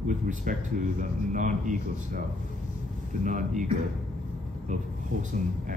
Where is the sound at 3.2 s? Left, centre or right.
Right.